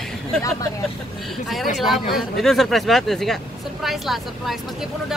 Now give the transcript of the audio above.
Dilamar ya. Akhirnya dilamar. Itu surprise banget ya sih, Kak? Surprise lah, surprise. Meskipun udah